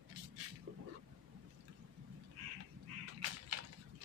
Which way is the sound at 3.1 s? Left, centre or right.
Right.